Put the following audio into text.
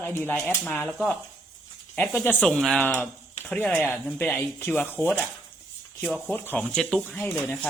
ID Line แอดมาแล้วก็ แอดก็จะส่ง เขาเรียกอะไรอ่ะมันเป็นไอ QR code อ่ะ QR code ของเจ๊ตุ๊กให้เลยนะครับ